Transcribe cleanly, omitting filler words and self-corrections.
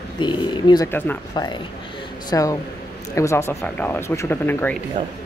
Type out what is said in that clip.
The music does not play. So it was also $5, which would have been a great deal.